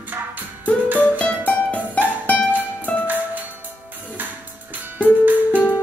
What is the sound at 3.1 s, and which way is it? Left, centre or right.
Music, right.